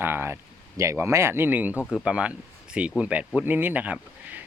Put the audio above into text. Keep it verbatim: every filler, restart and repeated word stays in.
ใหญ่กว่าไม้อัดนิดนึงก็คือประมาณสี่คูณแปดฟุตนิดๆนะครับ